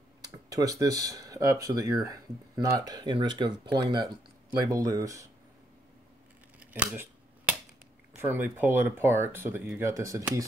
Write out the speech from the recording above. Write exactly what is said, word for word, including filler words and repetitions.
Twist this up so that you're not in risk of pulling that label loose, and just firmly pull it apart so that you got this adhesive.